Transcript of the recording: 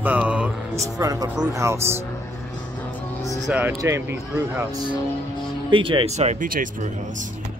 About it's in front of a brew house. This is J&B's Brew House. BJ, sorry, BJ's Brew House.